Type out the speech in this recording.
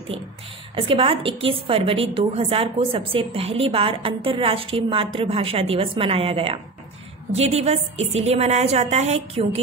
थी। इसके बाद 21 फरवरी 2000 को सबसे पहली बार अंतर्राष्ट्रीय मातृभाषा दिवस मनाया गया। ये दिवस इसीलिए मनाया जाता है क्योंकि